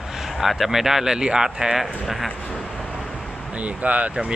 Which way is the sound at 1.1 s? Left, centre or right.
Right.